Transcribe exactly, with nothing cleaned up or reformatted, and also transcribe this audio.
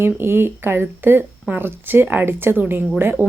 ഈ കഴുത്ത് മറിച്ച് അടിച്ച തുണിയും കൂടെ.